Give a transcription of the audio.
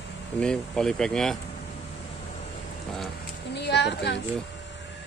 Ini polybagnya. Nah, ini ya, seperti itu.